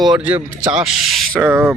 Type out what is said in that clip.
ওর যে চাষ।